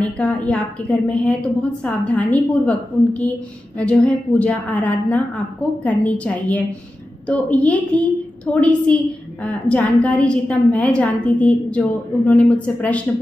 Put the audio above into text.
का या आपके घर में है तो बहुत सावधानी पूर्वक उनकी जो है पूजा आराधना आपको करनी चाहिए। तो ये थी थोड़ी सी जानकारी जितना मैं जानती थी, जो उन्होंने मुझसे प्रश्न।